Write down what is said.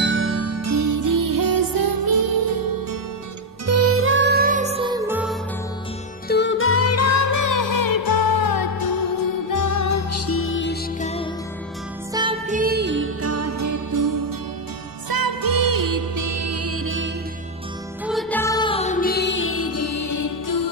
तेरी है ज़मीन, तेरा आसमां, तू बड़ा मेहरबान, तू बख्शीश कर। सभी का है तू, सभी तेरे, खुदा मेरे तू।